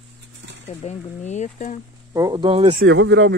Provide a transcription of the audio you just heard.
Que é bem bonita. Ô, dona Alessia, eu vou virar o